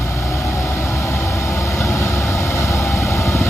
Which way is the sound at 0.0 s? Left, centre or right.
Left.